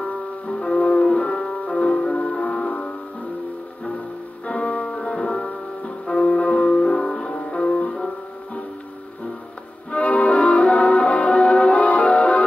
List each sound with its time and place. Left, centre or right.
0.0 s music: left
4.5 s music: left
5.5 s music: left
9.8 s music: left